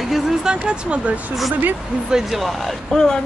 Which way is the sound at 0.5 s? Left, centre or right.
Centre.